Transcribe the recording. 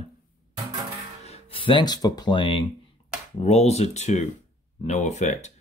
Thanks for playing. Rolls a 2. No effect.